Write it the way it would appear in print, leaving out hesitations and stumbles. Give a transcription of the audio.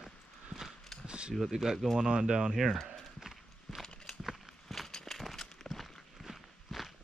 Let's see what they got going on down here.